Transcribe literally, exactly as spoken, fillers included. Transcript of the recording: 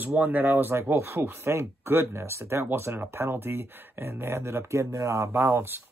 One that I was like, well, whew, thank goodness that that wasn't a penalty, and they ended up getting it out of bounds.